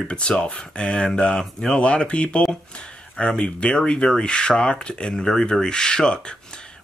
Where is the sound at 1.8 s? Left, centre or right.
Left.